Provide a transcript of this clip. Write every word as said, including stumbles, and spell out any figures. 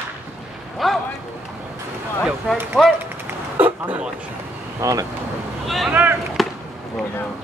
Yo. On the watch. On it. Oh no.